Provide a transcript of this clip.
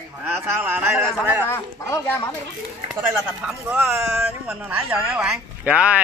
Sao là đây, sau đây là thành phẩm của chúng mình hồi nãy giờ nha các bạn. Rồi.